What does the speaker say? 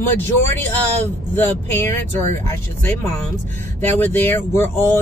Majority of the parents, or I should say moms, that were there were all